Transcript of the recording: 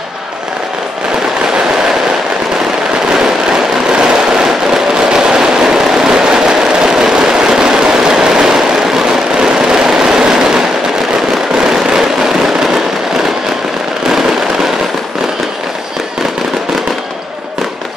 (no speech)